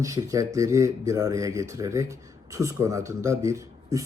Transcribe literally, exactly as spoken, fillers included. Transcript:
Şirketleri bir araya getirerek TUSKON adında bir üst